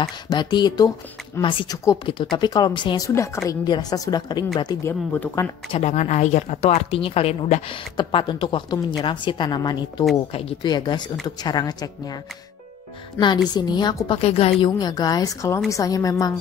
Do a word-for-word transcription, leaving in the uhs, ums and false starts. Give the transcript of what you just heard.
Berarti itu masih cukup gitu. Tapi kalau misalnya sudah kering, dirasa sudah kering, berarti dia membutuhkan cadangan air, atau artinya kalian udah tepat untuk waktu menyiram si tanaman itu, kayak gitu ya guys untuk cara ngeceknya. Nah, di sini aku pakai gayung ya guys. Kalau misalnya memang